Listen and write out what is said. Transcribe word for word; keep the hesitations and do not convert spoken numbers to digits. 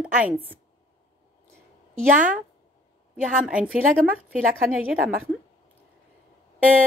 Eins. Ja, wir haben einen Fehler gemacht. Fehler kann ja jeder machen.